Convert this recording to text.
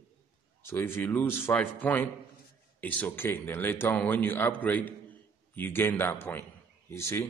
So if you lose 5 points, it's okay. Then later on when you upgrade, you gain that point. You see?